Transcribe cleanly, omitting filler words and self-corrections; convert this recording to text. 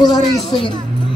Лариси.